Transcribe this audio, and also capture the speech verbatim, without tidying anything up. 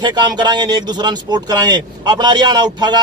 काम करांगे, एक दूसरा सपोर्ट करांगे, अपना हरियाणा उठागा।